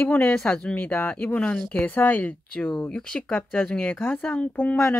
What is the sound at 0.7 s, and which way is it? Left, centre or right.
Speech, left.